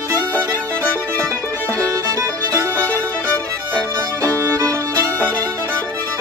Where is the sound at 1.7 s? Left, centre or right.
Right.